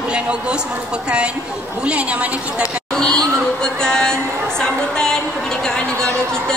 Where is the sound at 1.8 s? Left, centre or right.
Right.